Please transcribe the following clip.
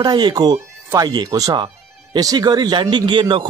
चढाइएको पाइएको छ। यसैगरी ल्यान्डिङ गियर।